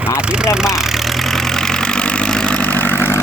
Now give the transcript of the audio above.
50 แรงม้า